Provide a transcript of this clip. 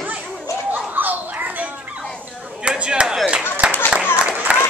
Good job. Okay.